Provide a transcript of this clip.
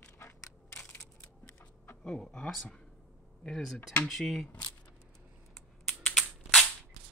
Oh, awesome. It is a Tenchi.